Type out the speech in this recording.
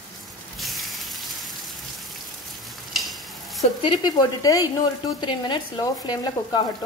So திருப்பி போட்டுட்டு இன்னும் ஒரு 2-3 மினிட்ஸ் லோ ஃப்ளேமில் குக் ஆகட்டும்.